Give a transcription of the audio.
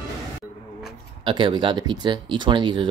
Okay, we got the pizza. Each one of these was